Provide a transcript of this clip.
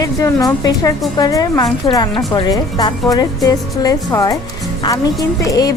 এর জন্য প্রেশার কুকারে মাংস রান্না করে, তারপরে টেস্টলেস হয়। আমি কিন্তু এই